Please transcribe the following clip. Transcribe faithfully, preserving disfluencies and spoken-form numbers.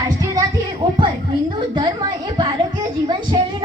રાષ્ટ્રીયતાથી ઉપર હિન્દુ ધર્મ એ ભારતીય જીવનશૈલીનો.